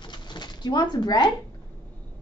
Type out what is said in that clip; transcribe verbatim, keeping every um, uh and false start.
Do you want some bread?